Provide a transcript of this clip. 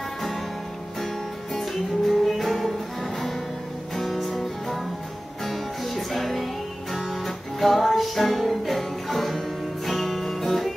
จริงหรือเปล่า เธอบอก ใช่ไหม เพราะฉันเป็นคนที่